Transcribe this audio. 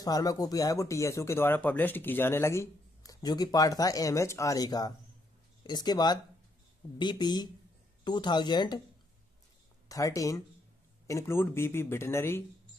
Pharmacopoeia है वो TSO के द्वारा पब्लिश्ड की जाने लगी, जो कि पार्ट था MHRA का। इसके बाद BP 2013 include BP veterinary.